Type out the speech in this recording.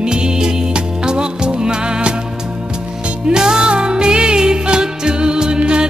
Mi a wan uma. No mi fortuna.